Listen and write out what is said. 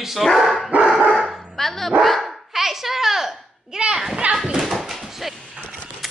My little brother. Hey, shut up. Get out. Get off me. Shut.